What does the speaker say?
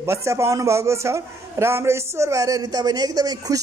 बच्चा पाउनु भएको छ र हाम्रो ईश्वर भाइ र रिता बहिनी एकदमै खुसी।